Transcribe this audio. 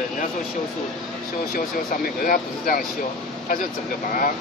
人家说修树，修上面，可是它不是这样修，它就整个把它。